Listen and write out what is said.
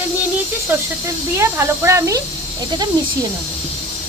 নিয়ে নিয়েছি সর্ষের তেল দিয়ে ভালো করে আমি এটাকে মিশিয়ে নেব।